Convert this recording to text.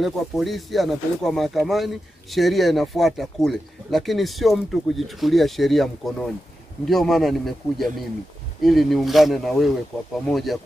Anapelekwa polisi, anapelekwa mahakamani, sheria inafuata kule, lakini sio mtu kujichukulia sheria mkononi. Ndio maana nimekuja mimi ili niungane na wewe kwa pamoja.